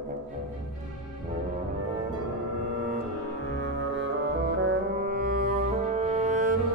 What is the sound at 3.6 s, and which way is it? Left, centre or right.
Music, right.